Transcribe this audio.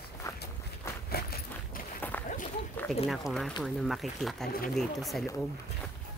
Tignan ko nga kung ano makikita ko dito sa loob.